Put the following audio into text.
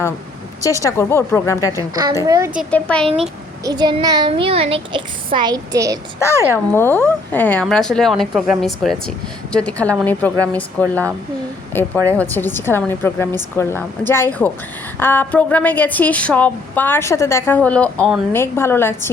চেষ্টা করব ওর প্রোগ্রামটা অ্যাটেন্ড করতে। আমরাও যেতে পারিনি, এই জন্য আমিও অনেক এক্সাইটেড। তাই আম্মু? হ্যাঁ, আমরা আসলে অনেক প্রোগ্রাম মিস করেছি। জ্যোতি খালামণির প্রোগ্রাম মিস করলাম, এরপরে হচ্ছে রিচি খালামণির প্রোগ্রাম মিস করলাম। যাই হোক, প্রোগ্রামে গেছি, সবার সাথে দেখা হলো, অনেক ভালো লাগছে।